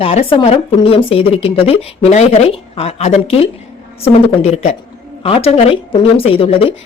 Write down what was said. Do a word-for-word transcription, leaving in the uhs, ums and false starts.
அரச மரம் புண்ணியம் செய்திருக்கின்றது விநாயகரை அதன் கீழ் சுமந்து கொண்டிருக்க. ஆற்றங்கரை புண்ணியம் செய்துள்ளது.